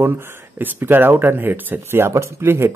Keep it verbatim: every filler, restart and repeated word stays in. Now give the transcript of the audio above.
Speaker out and headset. So यहाँ पर simply head.